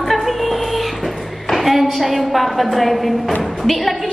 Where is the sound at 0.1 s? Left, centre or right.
Centre.